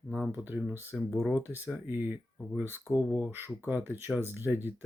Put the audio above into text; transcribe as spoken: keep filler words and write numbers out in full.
Нам потрібно з цим боротися і обов'язково шукати час для дітей.